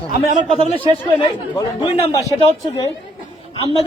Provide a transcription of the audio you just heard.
আমি আমার কথাগুলো শেষ করে নাই। 2 নাম্বার সেটা হচ্ছে যে আমরা।